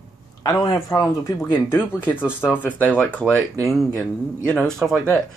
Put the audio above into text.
I don't have problems with people getting duplicates of stuff if they like collecting and, you know, stuff like that.